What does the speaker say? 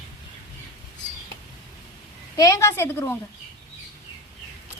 தேங்காய் சேர்த்துக்குருவோங்க.